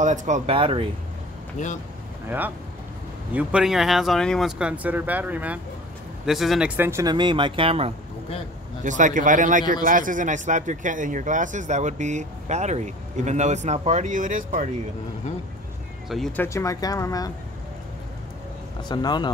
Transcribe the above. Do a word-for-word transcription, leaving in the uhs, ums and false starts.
That's called battery. Yep. Yeah. You putting your hands on anyone's considered battery, man. This is an extension of me, my camera. Okay. That's why we got Just like if I didn't like your other cameras here. glasses and I slapped your ca- in your glasses, that would be battery. Even though it's not part of you, it is part of you. Mm-hmm. So you touching my camera, man. That's a no-no.